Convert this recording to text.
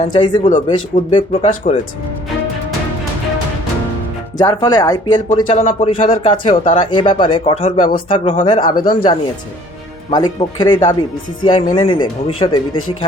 ফ্র্যাঞ্চাইজিগুলো বেশ উদ্বেগ প্রকাশ করেছে, যার ফলে আইপিএল পরিচালনা পরিষদের কাছেও তারা এ ব্যাপারে কঠোর ব্যবস্থা গ্রহণের আবেদন জানিয়েছে। মালিকপক্ষের এই দাবি বিসিসিআই মেনে নিলে ভবিষ্যতে বিদেশি।